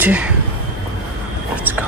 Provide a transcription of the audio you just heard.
Let's go.